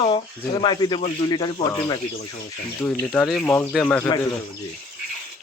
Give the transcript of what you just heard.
মাইপি দেবো, 2 লিটারের পর দিয়ে মাইপি দেবো, সমস্যা নেই। 2 লিটারই মগ দিয়ে মাপে দেবে। মাইপি দেবো, জি।